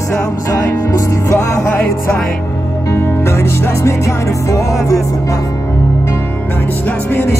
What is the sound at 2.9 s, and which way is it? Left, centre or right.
Music, left.